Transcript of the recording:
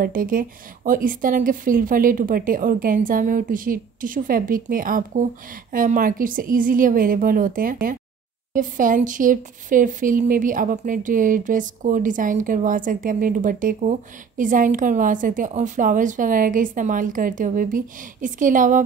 दुपट्टे के। और इस तरह के फ्रिल वाले दुपट्टे ऑर्गेन्जा में और टिशू फैब्रिक में आपको मार्केट से इजीली अवेलेबल होते हैं। ये fan shape frill में भी आप अपने ड्रेस को डिज़ाइन करवा सकते हैं, अपने दुपट्टे को डिज़ाइन करवा सकते हैं और फ्लावर्स वगैरह का इस्तेमाल करते हुए भी। इसके अलावा।